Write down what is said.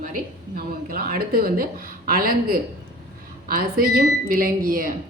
மாதிரி ஞாபகம் வைக்கலாம். அடுத்து வந்து அலங்கு, அசையும் விளங்கிய.